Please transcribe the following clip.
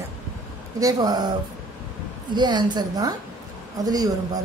இதே ஆன்சர் தான் அதுலேயும் வரும் பாருங்க.